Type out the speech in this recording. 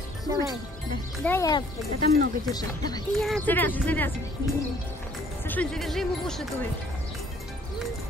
Давай. Да. Да, я. Это много держать. Давай. Завязывай, завязывай. Сашунь, завяжи ему в уши дует.